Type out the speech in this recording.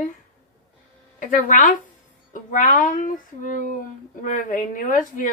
It's a round through with a newest view.